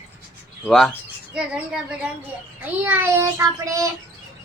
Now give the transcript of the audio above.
વાહ. જે રંગબેરંગી. અહીંયા એક આપણે.